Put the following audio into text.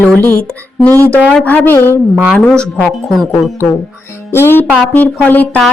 ললিত নির্দয়ভাবে মানুষ ভক্ষণ করত। এই পাপের ফলে তার